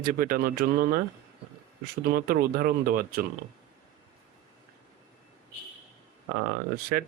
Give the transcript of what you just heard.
যে পেটানোর জন্য না, শুধুমাত্র উদাহরণ দেওয়ার জন্য। শেড।